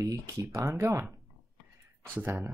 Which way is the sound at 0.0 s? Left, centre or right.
Right.